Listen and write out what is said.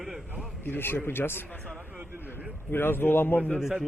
Giriş yapacağız. Biraz dolanmam gerekiyor.